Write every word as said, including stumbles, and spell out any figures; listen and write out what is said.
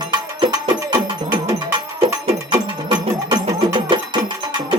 (no speech)